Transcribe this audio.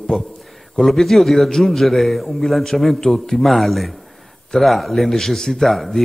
Con l'obiettivo di raggiungere un bilanciamento ottimale tra le necessità di